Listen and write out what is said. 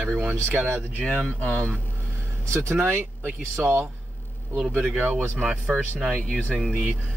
Everyone, just got out of the gym. So tonight, like you saw a little bit ago, was my first night using the